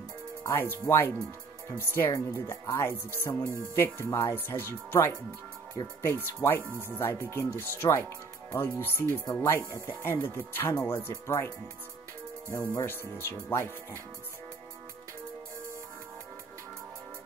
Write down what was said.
Eyes widened from staring into the eyes of someone you victimized has you frightened. Your face whitens as I begin to strike. All you see is the light at the end of the tunnel as it brightens. No mercy as your life ends.